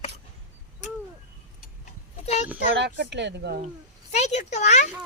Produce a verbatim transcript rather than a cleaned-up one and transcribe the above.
వాడు ఎక్కట్లేదుగా. సైకిల్ ఎక్కుతావా?